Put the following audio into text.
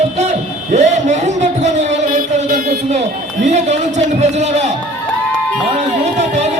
ఏ మొహం పెట్టుకొని ఇవాళ ఓట్లు అడగడానికి వస్తుందో మీరే గమనించండి ప్రజలారా. మన యువత బాగు.